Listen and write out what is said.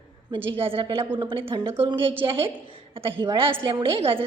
म्हणजे ही गाजरं आपल्याला पूर्णपणे थंड करून घ्यायची आहेत. आता हिवाळा असल्यामुळे गाजर